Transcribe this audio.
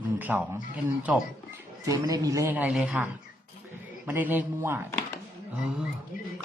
12แค่นั้นจบ เจ๊ไม่ได้มีเลขอะไรเลยค่ะ ไม่ได้เลขมั่ว เออ